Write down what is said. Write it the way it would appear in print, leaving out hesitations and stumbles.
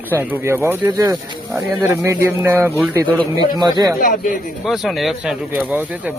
60 રૂપિયા ભાવ થયો છે. આની અંદર મીડિયમ ને ગુલટી થોડુંક મિક્સમાં છે. 261 રૂપિયા ભાવ થયો છે.